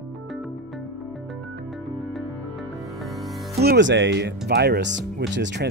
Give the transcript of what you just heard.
Flu is a virus which is